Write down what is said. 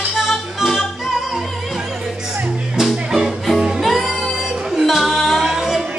Up my bags and make my